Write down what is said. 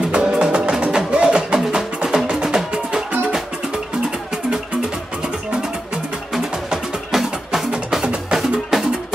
(no speech)